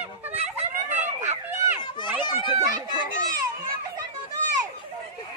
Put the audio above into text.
हमारे सामने।